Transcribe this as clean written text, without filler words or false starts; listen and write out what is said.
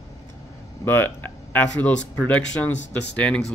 But after those predictions, the standings